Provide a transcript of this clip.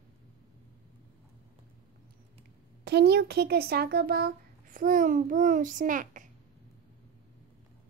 Can you kick a soccer ball? Vroom, boom, smack.